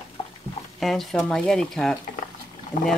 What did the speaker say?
And fill my Yeti cup. And then